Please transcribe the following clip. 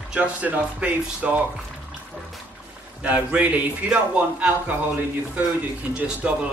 Just enough beef stock. Now really, if you don't want alcohol in your food, you can just double